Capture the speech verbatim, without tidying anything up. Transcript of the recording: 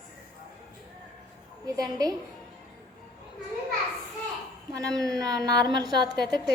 ఇదండి. మనం నార్మల్ క్లాత్కి అయితే.